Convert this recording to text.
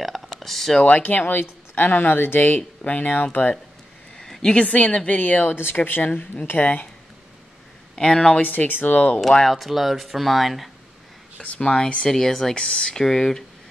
So I can't really, I don't know the date right now, but you can see in the video description, okay. And it always takes a little while to load for mine, because my Cydia is like screwed.